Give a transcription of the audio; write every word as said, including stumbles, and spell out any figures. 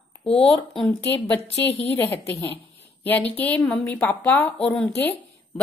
और उनके बच्चे ही रहते हैं, यानी कि मम्मी पापा और उनके।